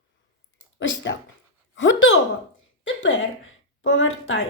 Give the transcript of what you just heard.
Ось так. Готово. Тепер повертаємо.